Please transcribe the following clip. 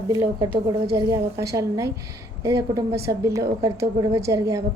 సభ్యుల్లో ఒకరితో గొడవ జరిగే అవకాశాలు ఉన్నాయి. లేదా కుటుంబ సభ్యుల్లో ఒకరితో గొడవ జరిగే.